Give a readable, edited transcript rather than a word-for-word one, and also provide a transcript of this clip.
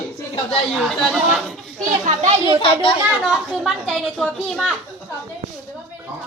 พี่ขับได้อยู่ พี่ขับได้อยู่แต่ดูหน้าน้องคือมั่นใจในตัวพี่มาก ขับได้อยู่แต่ว่าไม่ได้